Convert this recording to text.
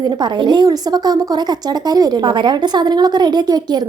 ഇതിന് പറയുന്നത്. ഈ ഉത്സവമൊക്കെ ആകുമ്പോൾ കുറെ കച്ചവടക്കാർ വരുമല്ലോ, അവരവരുടെ സാധനങ്ങളൊക്കെ റെഡിയാക്കി വെക്കായിരുന്നു.